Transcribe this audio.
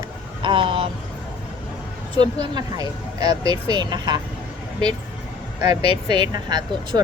ชวนเพื่อนมาถ่าย best friend นะคะ best face นะคะตัวชวน